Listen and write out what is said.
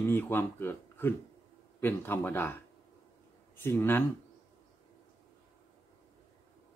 มีความเกิดขึ้นเป็นธรรมดา สิ่งนั้น